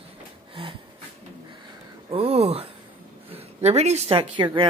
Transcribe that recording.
Ooh. Liberty's stuck here, Grandma.